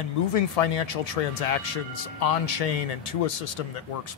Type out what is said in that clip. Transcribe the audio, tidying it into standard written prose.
And moving financial transactions on chain and to a system that works.